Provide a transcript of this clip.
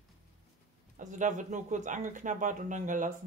Also da wird nur kurz angeknabbert und dann gelassen.